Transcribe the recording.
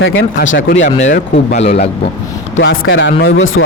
থাকেন, আশা করি আপনারা খুব ভালো লাগবো। তো আজকে রান্না হইব।